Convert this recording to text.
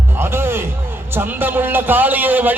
അതെ, ചന്തമുള്ള കാളിയെ വഴി.